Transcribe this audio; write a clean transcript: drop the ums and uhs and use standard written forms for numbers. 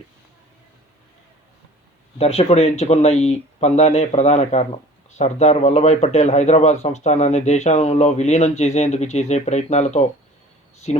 దర్శకుడు ఎంచుకున్న ఈ పంథానే ప్రధాన కారణం. సర్దార్ వల్లభాయ్ పటేల్ హైదరాబాద్ సంస్థానాన్ని దేశంలో విలీనం చేసేందుకు చేసే ప్రయత్నాలతో సినిమా.